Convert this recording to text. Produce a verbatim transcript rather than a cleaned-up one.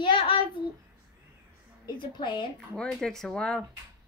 Yeah, I've... It's a plant. Well, it takes a while.